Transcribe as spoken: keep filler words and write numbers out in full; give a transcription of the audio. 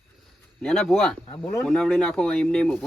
નેના ભુવા. હા, બોલો ને. પુનવડી નાખો, એમને એમ.